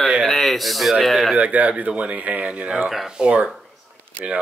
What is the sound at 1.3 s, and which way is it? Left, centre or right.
Speech, right.